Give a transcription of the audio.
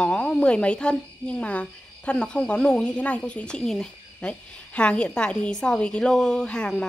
Có mười mấy thân nhưng mà thân nó không có nù như thế này, cô chú anh chị nhìn này. Đấy, hàng hiện tại thì so với cái lô hàng mà.